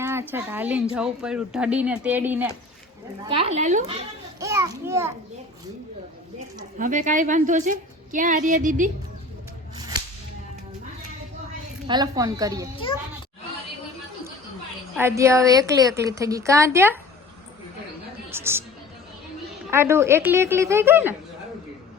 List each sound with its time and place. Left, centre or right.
0.0 s a woman's voice: centre
6.6 s a woman's voice: centre
9.7 s whip: centre
11.9 s a woman's voice: centre
14.9 s a woman's voice: centre
18.3 s a woman's voice: centre
19.7 s a woman's voice: centre